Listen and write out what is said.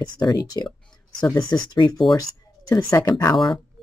It's 32. So this is 3/4 to the second power.